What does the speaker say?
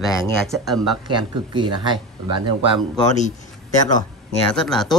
Về nghe chất âm bác khen cực kỳ là hay. Bản thân hôm qua cũng có đi test rồi, nghe rất là tốt.